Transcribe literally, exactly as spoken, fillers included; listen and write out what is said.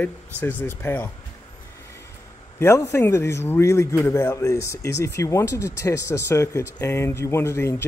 Says there's power. The other thing that is really good about this is if you wanted to test a circuit and you wanted to inject